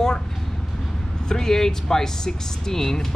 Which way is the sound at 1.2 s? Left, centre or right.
Centre.